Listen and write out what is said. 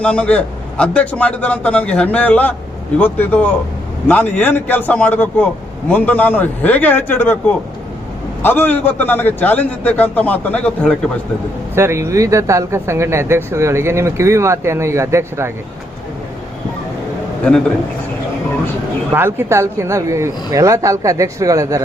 ನನಗೆ ಅಧ್ಯಕ್ಷ ಮಾಡಿದಾರಂತ ನನಗೆ ಹೆಮ್ಮೆ ಇಲ್ಲ. ಇವತ್ತಿದು ನಾನು ಏನು ಕೆಲಸ ಮಾಡಬೇಕು, ಮುಂದೆ ನಾನು ಹೇಗೆ ಹೆಚ್ಚಿಡಬೇಕು, ಅದು ಇವತ್ತು ನನಗೆ ಚಾಲೆಂಜ್ ಇದ್ದಕ್ಕಂತ ಮಾತನ್ನ ಇವತ್ತು ಹೇಳಕ್ಕೆ ಬಯಸ್ತಾ ಇದ್ದೀನಿ. ಸರ್, ಈ ವಿವಿಧ ತಾಲೂಕಾ ಸಂಘಟನೆ ಅಧ್ಯಕ್ಷರುಗಳಿಗೆ ನಿಮ್ಮ ಕಿವಿ ಮಾತೆಯನ್ನು ಈಗ ಅಧ್ಯಕ್ಷರಾಗಿ. ಏನಂದ್ರಿ? ಭಾಲ್ಕಿ ತಾಲೂಕಿನ ಎಲ್ಲ ತಾಲೂಕು ಅಧ್ಯಕ್ಷರುಗಳಿದ್ದಾರೆ.